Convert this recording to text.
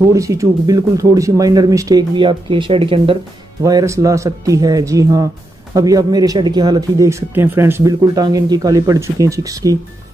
थोड़ी सी चूक, बिल्कुल थोड़ी सी माइनर मिस्टेक भी आपके शेड के अंदर वायरस ला सकती है। जी हाँ, अभी आप मेरे शेड की हालत ही देख सकते हैं फ्रेंड्स, बिल्कुल टांगें इनकी काली पड़ चुकी हैं चिक्स की।